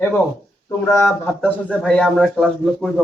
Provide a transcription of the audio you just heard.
এবং তোমরা ভাবতেছো যে ভাই আমরা ক্লাসগুলো কই পাবো?